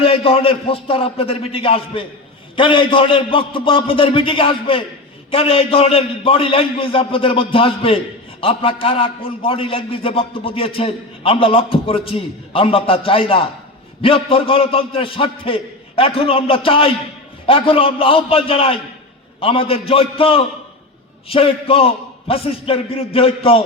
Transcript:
এই ধরনের পোস্টার আপনাদের মিটিংয়ে আসবে? কেন এই ধরনের বক্তব্য আপনাদের মিটিংয়ে আসবে? কেন এই ধরনের বডি ল্যাঙ্গুয়েজ আপনাদের মধ্যে আসবে? আপনারা কারা কোন বডি ল্যাঙ্গুয়েজে বক্তব্য দিয়েছেন আমরা লক্ষ্য করেছি, আমরা তা চাই না। বৃহত্তর গণতন্ত্রের স্বার্থে এখনো আমরা চাই, এখনো আমরা আহ্বান জানাই, আমাদের যে ঐক্য, সে ঐক্য ফ্যাসিস্টের বিরুদ্ধে ঐক্য।